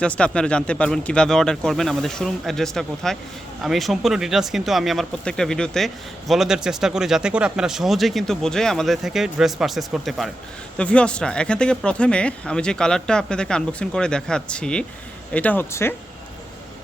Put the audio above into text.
ডিটেলসটা আপনারা জানতে পারবেন, কীভাবে অর্ডার করবেন, আমাদের শোরুম অ্যাড্রেসটা কোথায়। আমি এই সম্পূর্ণ ডিটেলস কিন্তু আমি আমার প্রত্যেকটা ভিডিওতে বলে দেওয়ার চেষ্টা করি, যাতে করে আপনারা সহজেই কিন্তু বোঝে আমাদের থেকে ড্রেস পারচেস করতে পারেন। তো ভিউয়ার্সরা, এখান থেকে প্রথমে আমি যে কালারটা আপনাদেরকে আনবক্সিং করে দেখাচ্ছি, এটা হচ্ছে।